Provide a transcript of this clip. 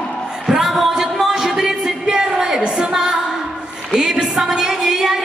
Проводит ночи 31-я весна, и без сомнения.